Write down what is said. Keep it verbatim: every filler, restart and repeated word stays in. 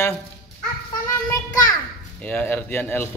Apsana Meka. Ya, Erdian El.